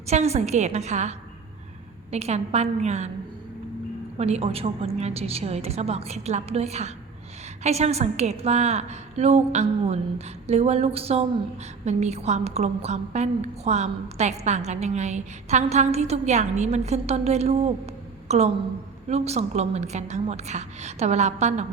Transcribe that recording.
ช่างสังเกตนะคะ ในการปั้นงาน วันนี้โอโชว์ผลงานเฉยๆ แต่ก็บอกเคล็ดลับด้วยค่ะ ให้ช่างสังเกตว่าลูกองุ่นหรือว่าลูกส้ม มันมีความกลมความแป้นความแตกต่างกันยังไง ทั้งๆที่ทุกอย่างนี้มันขึ้นต้นด้วยรูปกลม รูปทรงกลมเหมือนกันทั้งหมดค่ะ แต่เวลาปั้นออก